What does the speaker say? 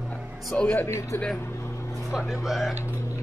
So we are doing today. Funny work.